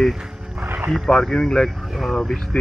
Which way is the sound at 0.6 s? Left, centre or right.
Right.